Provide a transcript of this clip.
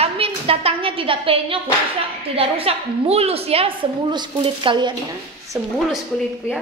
Jamin datangnya tidak penyok, rusak, tidak rusak, mulus ya, semulus kulit kalian ya, semulus kulitku ya.